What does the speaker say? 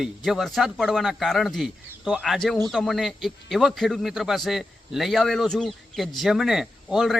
જે વરસાદ પડવાના કારણથી. તો આજે હું તમને એક એવા ખેડૂત મિત્ર પાસે લઈ આવેલો છું કે જેમણે ઓલરેડી